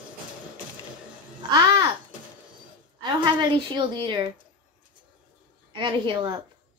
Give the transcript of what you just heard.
Ah! I don't have any shield either. I gotta heal up.